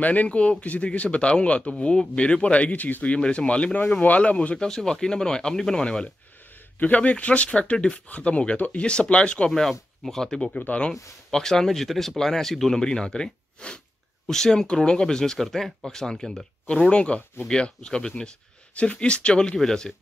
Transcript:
मैंने इनको किसी तरीके से बताऊंगा तो वो मेरे ऊपर आएगी चीज़, तो ये मेरे से माल नहीं बनवाएंगे। वो वाला हो सकता है उसे वाकई ना बनवाए, अब नहीं बनवाने वाले, क्योंकि अब एक ट्रस्ट फैक्टर ख़त्म हो गया। तो ये सप्लायर्स को अब मैं अब मुखातिब होकर बता रहा हूँ, पाकिस्तान में जितने सप्लायर हैं ऐसी दो नंबरी ना करें। उससे हम करोड़ों का बिजनेस करते हैं पाकिस्तान के अंदर, करोड़ों का वो गया उसका बिजनेस सिर्फ इस चवल की वजह से।